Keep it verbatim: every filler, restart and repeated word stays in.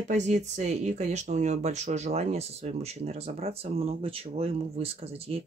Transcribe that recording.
Позиции. И, конечно, у нее большое желание со своим мужчиной разобраться, много чего ему высказать. Ей